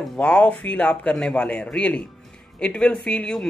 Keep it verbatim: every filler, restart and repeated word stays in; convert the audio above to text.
वाव feel आप करने वाले हैं। Really it will feel you.